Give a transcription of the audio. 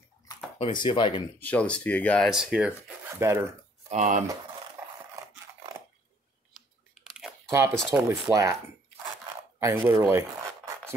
Let me see if I can show this to you guys here better. Top is totally flat. I literally,